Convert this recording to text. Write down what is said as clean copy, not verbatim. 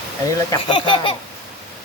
อันนี้เราจับข้างๆ